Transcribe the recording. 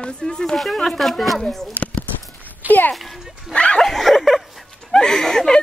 Necessitem gastar temps. Tia.